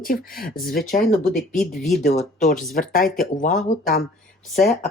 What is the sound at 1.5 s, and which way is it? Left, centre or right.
Speech, centre.